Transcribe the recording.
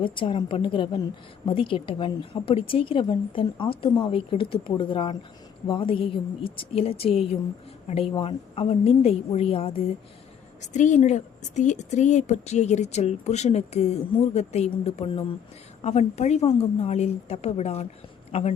விபச்சாரம் பண்ணுகிறவன் மதி கெட்டவன். அப்படி செய்கிறவன் தன் ஆத்துமாவை கெடுத்து போடுகிறான். வாதையையும் இலச்சையையும் அடைவான். அவன் நிந்தை ஒழியாது. ஸ்திரீயை பற்றிய எரிச்சல் புருஷனுக்கு மூர்க்கத்தை உண்டு பண்ணும். அவன் பழிவாங்கும் நாளில் தப்பவிடான். அவன்.